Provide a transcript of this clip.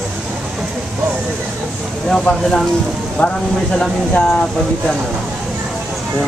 Kaya parang silang, parang may salamin sa pagitan. No?